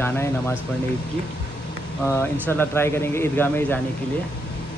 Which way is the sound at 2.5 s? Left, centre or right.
Centre.